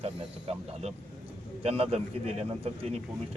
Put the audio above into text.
करण्याचं काम झालं. त्यांना धमकी दिल्यानंतर त्यांनी पोलीस.